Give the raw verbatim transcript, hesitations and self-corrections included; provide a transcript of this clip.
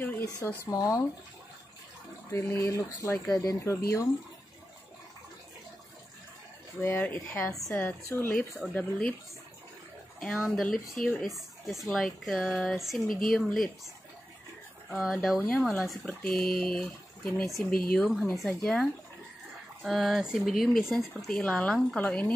Here is so small, really looks like a dendrobium, where it has uh, two leaves or double leaves, and the leaves here is just like uh, cymbidium leaves. Uh, daunnya malah seperti jenis cymbidium, hanya saja uh, cymbidium biasanya seperti ilalang, kalau ini.